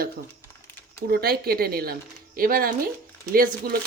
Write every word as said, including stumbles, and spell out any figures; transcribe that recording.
দেখো, পুরোটাই কেটে নিলাম। এবার আমি লেসগুলো।